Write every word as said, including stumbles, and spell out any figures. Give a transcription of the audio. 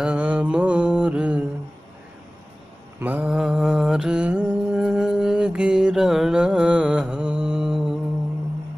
मोर मार गिराना हो।